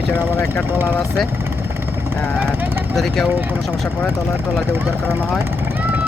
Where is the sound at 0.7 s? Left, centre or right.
Right.